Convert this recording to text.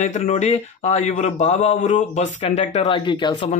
ಸ್ನೇಹಿತರೆ ನೋಡಿ, ಇವರು ಬಾಬಾ ಅವರು ಬಸ್ ಕಂಡಕ್ಟರ್ ಆಗಿ ಕೆಲಸವನ್ನು.